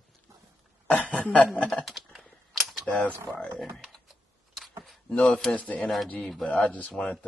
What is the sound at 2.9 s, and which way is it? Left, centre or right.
Speech, left.